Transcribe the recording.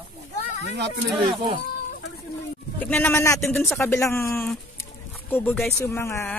Yan nga pinili ko. Tignan naman natin dun sa kabilang kubo guys yung mga